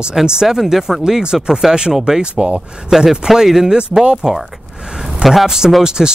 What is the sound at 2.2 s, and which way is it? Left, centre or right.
Speech, right.